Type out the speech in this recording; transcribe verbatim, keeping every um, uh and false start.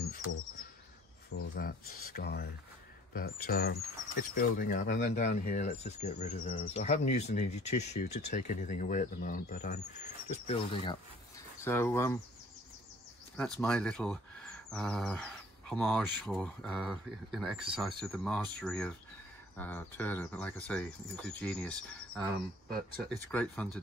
For, for that sky. But um, it's building up. And then down here, let's just get rid of those. I haven't used any tissue to take anything away at the moment, but I'm just building up. So um, that's my little uh, homage or uh, you know, exercise to the mastery of uh, Turner. But like I say, he's a genius. Um, but uh, it's great fun to